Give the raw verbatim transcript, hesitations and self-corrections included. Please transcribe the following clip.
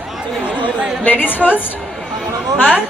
Ladies first. হ্যাঁ।